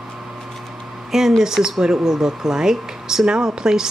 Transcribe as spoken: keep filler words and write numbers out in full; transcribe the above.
And this is what it will look like. So now I'll place